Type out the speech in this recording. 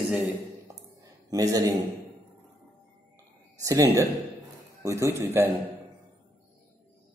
Is a measuring cylinder with which we can